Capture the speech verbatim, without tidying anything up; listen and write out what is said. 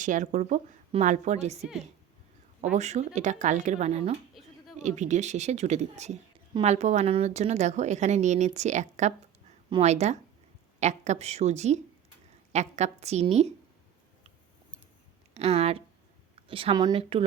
Share করব মালপোয়ার recipe. অবশ্য এটা কালকের বানানো, এই ভিডিও শেষে জুড়ে দিচ্ছি। মালপোয়া বানানোর জন্য দেখো এখানে নিয়ে নিচ্ছি এক কাপ ময়দা, এক কাপ সুজি, এক কাপ চিনি আর সামান্য একটু।